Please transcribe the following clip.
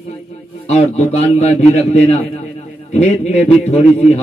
और दुकान में भी रख देना, खेत में भी थोड़ी सी।